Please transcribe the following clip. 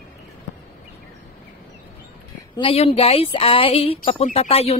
Ngayon guys ay papunta tayo.